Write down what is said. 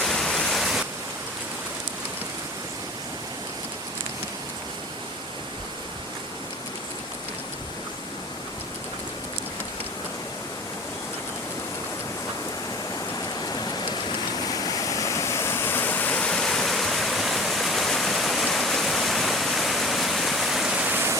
(no speech)